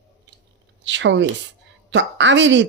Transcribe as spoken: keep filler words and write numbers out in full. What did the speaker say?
છવ્વીસ. તો આવી રીતે.